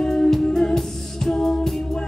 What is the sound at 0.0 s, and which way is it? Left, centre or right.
Music, centre.